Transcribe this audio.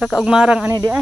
Kakaugmarang ani di ay.